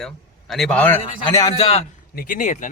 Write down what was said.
आणि भाव आणि आमचा निखिलने घेतला.